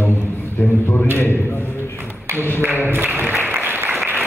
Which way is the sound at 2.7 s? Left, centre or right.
Right.